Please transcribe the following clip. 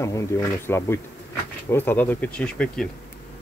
Unde e unul slab, uite. Ăsta a dat decât 15 kg.